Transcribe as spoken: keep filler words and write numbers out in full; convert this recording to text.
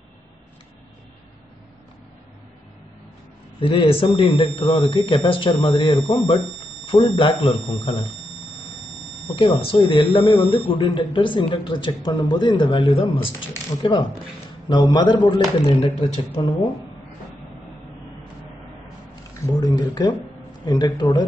இதில் எஸ்எம்டி இண்டக்டரும் இருக்குது, கெப்பாசிட்டர் மாதிரியே இருக்கும், பட் ஃபுல் பிளாக்ல இருக்கும் கலர். ஓகேவா? ஸோ இது எல்லாமே வந்து குட் இண்டக்டர்ஸ். இண்டக்டரை செக் பண்ணும்போது இந்த வேல்யூ தான் மஸ்ட். ஓகேவா? நான் மதர் போர்டில் இப்போ இந்த இண்டக்டரை செக் பண்ணுவோம். போர்டு இங்கே இருக்குது. இண்டக்டரோட